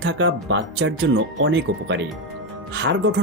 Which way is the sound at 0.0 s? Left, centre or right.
Right.